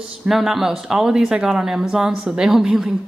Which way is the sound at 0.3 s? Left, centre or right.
Centre.